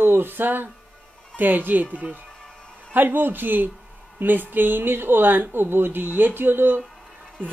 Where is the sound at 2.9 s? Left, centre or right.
Right.